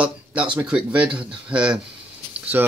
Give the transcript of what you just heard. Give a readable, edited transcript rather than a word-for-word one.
That's my quick vid. So.